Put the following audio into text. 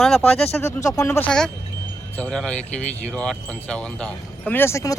कोणाला पाहिजे असेल तर तुमचा फोन नंबर सांगा. 9421085510. कमी जास्त किंमत.